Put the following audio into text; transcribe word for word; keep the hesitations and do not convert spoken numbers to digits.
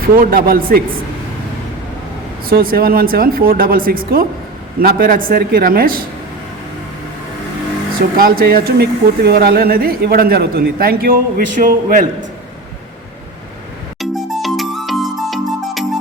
Four double six. So seven one seven four double సిక్స్కు నా పేరు వచ్చేసరికి రమేష్. సో కాల్ చేయొచ్చు, మీకు పూర్తి వివరాలు అనేది ఇవ్వడం జరుగుతుంది. Thank you, wish you wealth.